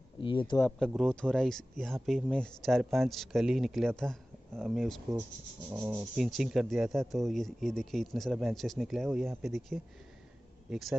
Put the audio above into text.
ये तो आपका ग्रोथ हो रहा है। यहाँ पे मैं 4-5 कली निकला था, मैं उसको पिंचिंग कर दिया था। तो ये देखिए इतने सारा ब्रांचेस निकला है। और यहाँ पे देखिए एक साथ।